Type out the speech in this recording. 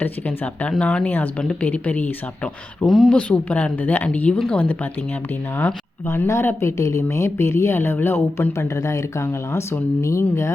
Chicken சாப்பிட்டா. நானும் என் ஹஸ்பண்டும் பெரி பெரி சாப்பிட்டோம். ரொம்ப சூப்பராக இருந்தது. அண்ட் இவங்க வந்து பார்த்திங்க அப்படின்னா வண்ணாரப்பேட்டையிலையுமே பெரிய அளவில் ஓப்பன் பண்ணுறதா இருக்காங்களாம். ஸோ நீங்கள்